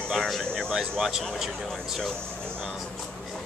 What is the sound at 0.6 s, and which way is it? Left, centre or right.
Speech, centre.